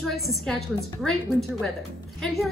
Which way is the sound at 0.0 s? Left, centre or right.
Centre.